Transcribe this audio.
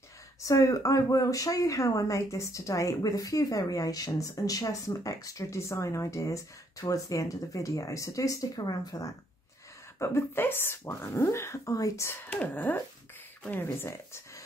So I will show you how I made this today with a few variations and share some extra design ideas towards the end of the video, so do stick around for that. But with this one, I took, where is it?